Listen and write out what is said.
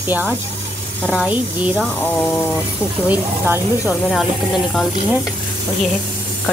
प्याज, राई, जीरा और सूखी हुई लाल मिर्च, और मैंने आलू के अंदर निकाल दी है। और ये है।